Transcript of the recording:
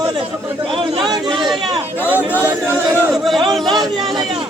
Down, down, Yadaiah. Down, down, Yadaiah.